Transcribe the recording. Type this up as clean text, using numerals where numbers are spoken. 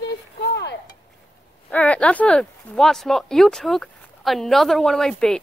Fish caught. All right, that's a lot small. You took another one of my baits.